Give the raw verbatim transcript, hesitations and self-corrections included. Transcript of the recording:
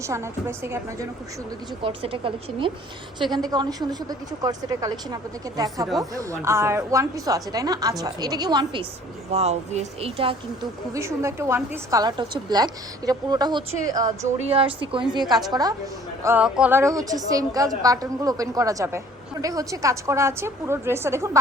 শান enterprise থেকে আপনার জন্য খুব সুন্দর কিছু কটসেটের কালেকশন নিয়ে। সো এখান থেকে অনেক সুন্দর সুন্দর কিছু কটসেটের কালেকশন আপনাদেরকে দেখাবো। আর ওয়ান পিসও আছে, তাই না? আচ্ছা, এটা কি one piece? Wow viewers, এইটা কিন্তু খুবই সুন্দর একটা ওয়ান পিস। কালারটা হচ্ছে ব্ল্যাক। এটা পুরোটা হচ্ছে জরি আর সিকোয়েন্স দিয়ে কাজ করা। কলারও হচ্ছে সেম কাজ, বাটনগুলো ওপেন করা যাবে। ওটাই হচ্ছে কাজ করা আছে পুরো ড্রেসটা দেখুন।